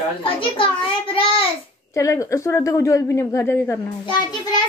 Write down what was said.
चाची कहाँ है ब्रश? चलो सूरत को जोत भी नहीं, घर जाके करना होगा। चाची ब्रश।